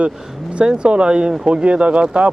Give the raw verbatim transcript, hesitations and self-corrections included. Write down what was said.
센서 라인 거기에다가 다.